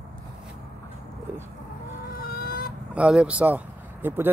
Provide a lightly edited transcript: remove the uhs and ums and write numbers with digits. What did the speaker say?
Valeu, pessoal. Quem puder.